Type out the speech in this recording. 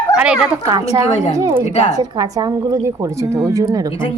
আরে এটা তো কাঁচা আম যে, ওই গাছের কাঁচা আমগুলো দিয়ে করেছে তো, ওই জন্য এরকম।